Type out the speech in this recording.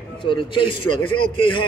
So the chase truck. I said, okay, how?